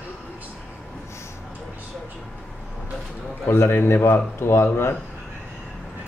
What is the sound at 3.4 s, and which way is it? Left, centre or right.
A man's voice, left.